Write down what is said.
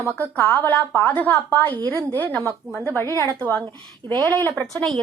நமக்கு காவலா பாதுகாப்பா இருந்து நமக்கு வந்து வழி நடத்துவாங்க. வேலையில பிரச்சனை.